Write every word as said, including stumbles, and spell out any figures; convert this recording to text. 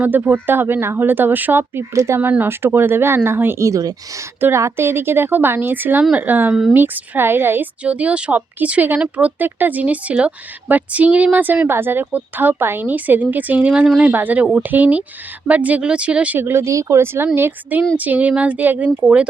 মধ্যে ভরতে হবে, না হলে তো আবার সব পিঁপড়েতে আমার নষ্ট করে দেবে, আর না হয় ইঁদুরে। তো রাতে এদিকে দেখো বানিয়েছিলাম mixed fried rice. যদিও সব কিছু এখানে প্রত্যেকটা জিনিস ছিল, বাট চিংড়ি মাছ আমি বাজারে কোথাও পাইনি। সেদিনকে চিংড়ি মাছ মনে হয় বাজারে ওঠেইনি, বাট যেগুলো ছিল সেগুলো দিয়েই করেছিলাম। নেক্সট দিন চিংড়ি মাছ দিয়ে একদিন করে।